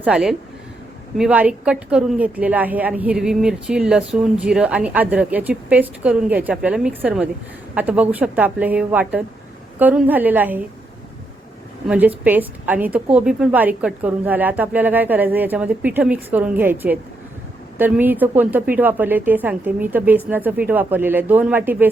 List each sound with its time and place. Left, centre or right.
0.0 s a woman's voice: centre
11.9 s a woman's voice: centre